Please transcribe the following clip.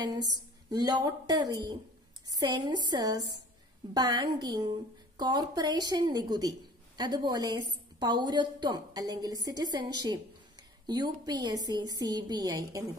Lottery, census, banking, corporation നികുതി, അതുപോലെ പൗരത്വം അല്ലെങ്കിൽ citizenship, UPSC, CBI എന്നിവ.